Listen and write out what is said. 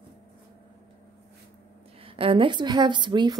Next we have three